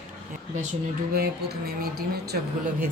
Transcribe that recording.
বেসনে ডুবাইয়ে প্রথমে আমি ডিমের চপগুলো ভেজে।